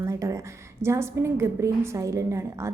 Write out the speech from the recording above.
നന്നായിട്ടറിയാം. ജാസ്മിനും ഗബ്രിയും സൈലന്റാണ്.